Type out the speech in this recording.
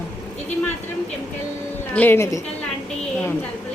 ఇది మాత్రం కెమికల్ లేనిది. కెమికల్ లాంటి ఏం కలపలేదు.